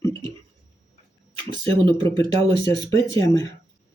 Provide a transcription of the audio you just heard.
Все воно пропиталося спеціями.